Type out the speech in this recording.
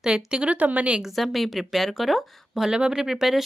ତ ଏତିକିରୁ ତୁମମାନେ ଏକ୍ଜାମ୍ ପାଇଁ ପ୍ରିପେୟାର କର, ଭଲ ଭାବରେ ପ୍ରିପାରେସନ୍।